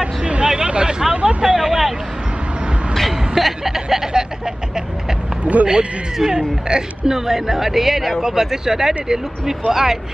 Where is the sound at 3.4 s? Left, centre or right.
Centre.